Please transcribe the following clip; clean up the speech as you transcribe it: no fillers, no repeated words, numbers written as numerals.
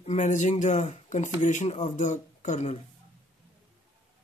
Managing the configuration of the kernel.